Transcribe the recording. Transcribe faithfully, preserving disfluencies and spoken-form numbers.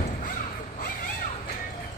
(no speech)